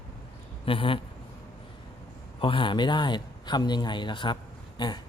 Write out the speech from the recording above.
นะฮะ พอหาไม่ได้ทำยังไงล่ะครับอ่ะ